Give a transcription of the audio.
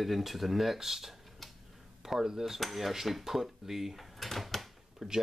Into the next part of this when we actually put the projector.